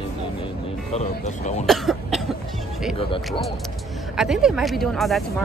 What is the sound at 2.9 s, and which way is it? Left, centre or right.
Speech, centre.